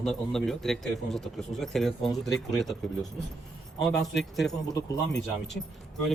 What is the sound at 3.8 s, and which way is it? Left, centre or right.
Speech, centre.